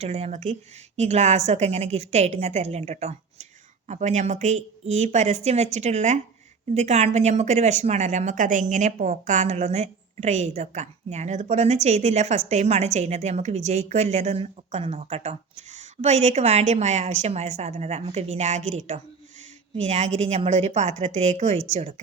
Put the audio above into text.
നമുക്ക് ഈ ഗ്ലാസ്സൊക്കെ ഇങ്ങനെ ഗിഫ്റ്റായിട്ട് ഇങ്ങനെ തരലുണ്ട് കേട്ടോ. അപ്പോൾ നമുക്ക് ഈ പരസ്യം വെച്ചിട്ടുള്ള ഇത് കാണുമ്പോൾ നമുക്കൊരു വിഷമമാണല്ലോ, നമുക്കതെങ്ങനെ പോക്കാന്നുള്ളതൊന്ന് ട്രൈ ചെയ്ത് നോക്കാം. ഞാനതുപോലെ ഒന്നും ചെയ്തില്ല, ഫസ്റ്റ് ടൈമാണ് ചെയ്യുന്നത്. നമുക്ക് വിജയിക്കോ ഇല്ലതെന്ന് ഒക്കെ ഒന്ന് നോക്കട്ടോ. അപ്പോൾ ഇതിലേക്ക് വേണ്ടിയമായ ആവശ്യമായ സാധനം നമുക്ക് വിനാഗിരി കേട്ടോ. വിനാഗിരി നമ്മളൊരു പാത്രത്തിലേക്ക് ഒഴിച്ചു കൊടുക്കുക.